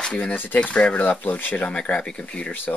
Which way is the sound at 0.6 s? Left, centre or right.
Left.